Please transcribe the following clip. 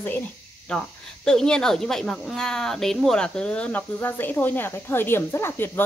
Rễ này. Đó, tự nhiên ở như vậy mà cũng đến mùa là nó cứ ra rễ thôi, nên là cái thời điểm rất là tuyệt vời.